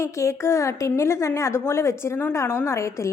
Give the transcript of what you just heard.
Cake ടിന്നിൽ തന്നെ അതുപോലെ വെച്ചിരുന്നോണ്ടാണോ എന്ന് അറിയത്തില്ല.